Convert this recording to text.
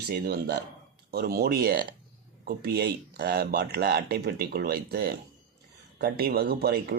செய்து வந்தார். ஒரு மூடிய குப்பியை, அதாவது பாட்டிலை அட்டைப்பெட்டிக்குள் வைத்து கட்டி வகுப்பறைக்குள்.